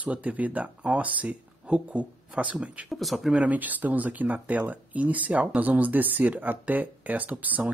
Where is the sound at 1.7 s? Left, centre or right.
Right.